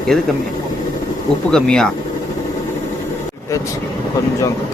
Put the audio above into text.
எது கம்மி? உப்பு கம்மியா? கொஞ்சம்.